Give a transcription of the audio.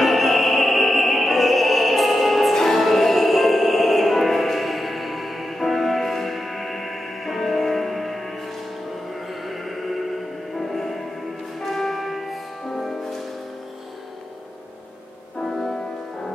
(no speech)